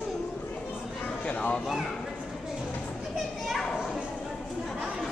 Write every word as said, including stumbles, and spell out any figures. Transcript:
Look at all of them.